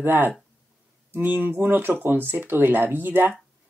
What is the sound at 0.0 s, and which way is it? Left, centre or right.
Speech, right.